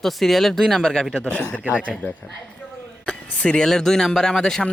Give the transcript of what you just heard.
তো সিরিয়ালের 2 নাম্বার গাভীটা দর্শকদেরকে দেখাই। দেখান। সিরিয়ালের 2 নাম্বারে আমাদের সামনে।